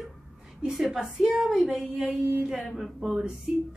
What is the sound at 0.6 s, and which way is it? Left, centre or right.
A woman's voice, centre.